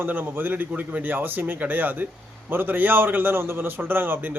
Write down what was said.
வந்து நம்ம பதிலடி கொடுக்க வேண்டிய அவசியமே கிடையாது. மருத்துவர் ஐயா அவர்கள் தானே வந்து சொல்றாங்க அப்படின்ற.